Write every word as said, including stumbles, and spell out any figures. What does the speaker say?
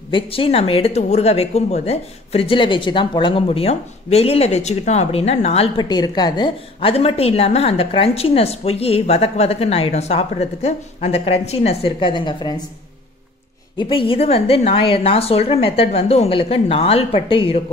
வச்சு நம்ம எடுத்து ஊறுகாய் வைக்கும்போது ஃப்ரிட்ஜில் வச்சு தான் புழங்க முடியும். வெளியில் வச்சுக்கிட்டோம் அப்படின்னா நாள் பட்டு இருக்காது. அது மட்டும் இல்லாமல் அந்த க்ரன்ச்சினஸ் போய் வதக்கு வதக்குன்னு ஆகிடும், சாப்பிட்றதுக்கு அந்த க்ரன்ச்சினஸ் இருக்காதுங்க ஃப்ரெண்ட்ஸ். இப்போ இது வந்து நான் நான் சொல்கிற மெத்தட் வந்து உங்களுக்கு நாள் பட்டு இருக்கும்.